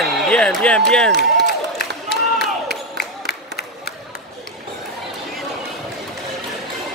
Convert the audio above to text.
Bien, bien, bien.